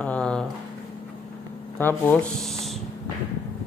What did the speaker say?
Tapos,